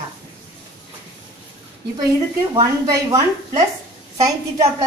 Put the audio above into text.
இப்போ இதுக்கு 1 by 1 plus sin theta plus.